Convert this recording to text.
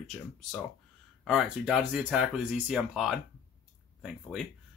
Reach him. So, all right, so he dodges the attack with his ECM pod, thankfully.